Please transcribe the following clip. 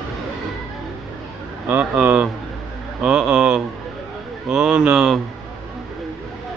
Uh-oh. Uh-oh. Oh no.